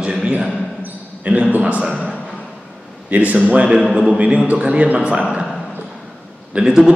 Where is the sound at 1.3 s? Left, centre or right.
Right.